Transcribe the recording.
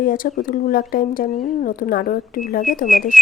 আছো। পুতুল blog time জানেন নতুন আরও একটি ব্লগে তোমাদের।